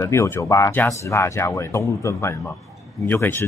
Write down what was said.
698加10%的价位，松露炖饭有没有？你就可以吃。